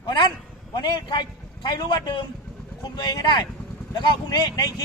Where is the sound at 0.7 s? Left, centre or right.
Left.